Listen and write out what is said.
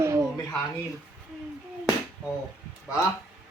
Oh, may hangin. Oh, ba?